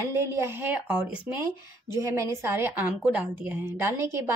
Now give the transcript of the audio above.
ले लिया है और इसमें जो है मैंने सारे आम को डाल दिया है। डालने के बाद।